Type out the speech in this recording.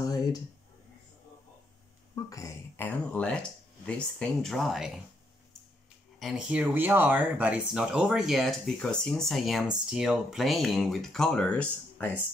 Okay, and let this thing dry. And here we are, but it's not over yet, because since I am still playing with colors, I